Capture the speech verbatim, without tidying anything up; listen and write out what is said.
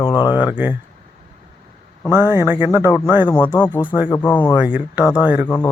எவ்வளோ அழகாக இருக்குது. ஆனால் எனக்கு என்ன டவுட்னா, இது மொத்தமாக பூசினதுக்கப்புறம் இருட்டாக தான் இருக்கும்னு.